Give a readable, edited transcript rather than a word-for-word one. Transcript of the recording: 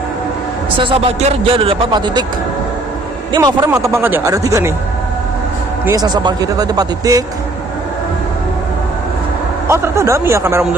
Sensor parkir dia udah dapat 4 titik. Ini mufflernya mantap banget ya, ada 3 nih. Ini sensor parkirnya tadi 4 titik. Oh, ternyata dummy ya kamera mundur.